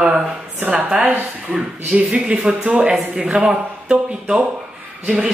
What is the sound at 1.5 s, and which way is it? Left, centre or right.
A man's voice, centre.